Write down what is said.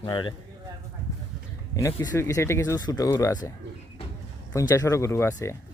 আপনারারে। ইনো কিছু, ই সাইডে কিছু ছোটো গরু আছে, 50-রও গরু আছে।